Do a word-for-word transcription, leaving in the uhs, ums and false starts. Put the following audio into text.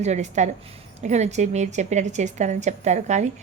జోడిస్తారు. ఇక నుంచి మీరు చెప్పినట్టు చేస్తానని చెప్తారు. కానీ.